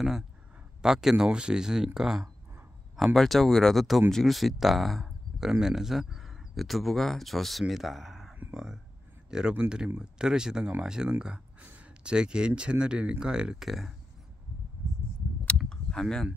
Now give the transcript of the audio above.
밖에 놓을 수 있으니까 한 발자국이라도 더 움직일 수 있다. 그런 면에서 유튜브가 좋습니다. 뭐 여러분들이 뭐 들으시든가 마시든가 제 개인 채널이니까 이렇게 하면.